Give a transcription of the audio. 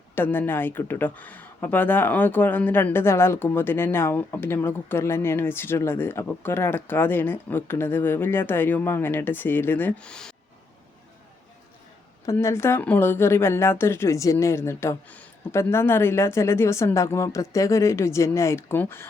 പെട്ടെന്ന് തന്നെ ആയി കിട്ടും കേട്ടോ. അപ്പോൾ അത് ഒന്ന് രണ്ട് തള ഇളക്കുമ്പോൾ തന്നെ ആവും. അപ്പം നമ്മൾ കുക്കറിൽ തന്നെയാണ് വെച്ചിട്ടുള്ളത്. അപ്പോൾ കുക്കർ അടക്കാതെയാണ് വെക്കുന്നത്. വേവില്ലാത്ത അരിയുമ്പോൾ അങ്ങനെയായിട്ട് ചെയ്യലത്. അപ്പം ഇന്നലത്തെ മുളക് കറി വല്ലാത്തൊരു രുചി തന്നെയായിരുന്നു കേട്ടോ. അപ്പോൾ എന്താണെന്നറിയില്ല, ചില ദിവസം ഉണ്ടാക്കുമ്പോൾ പ്രത്യേക ഒരു രുചി തന്നെ ആയിരിക്കും.